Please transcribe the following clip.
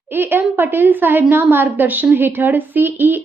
Am Patel સાહેબના માર્ગદર્શન હેઠળ સીઈ.